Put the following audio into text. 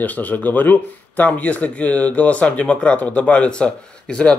Же, говорю. Там, если к голосам демократов добавится изрядное